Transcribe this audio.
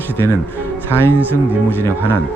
출시되는 4인승 리무진에 관한.